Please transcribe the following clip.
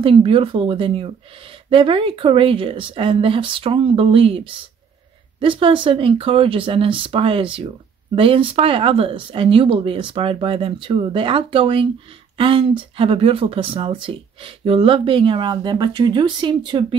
Beautiful within you. They're very courageous and they have strong beliefs. This person encourages and inspires you. They inspire others and you will be inspired by them too. They're outgoing and have a beautiful personality. You'll love being around them, but you do seem to be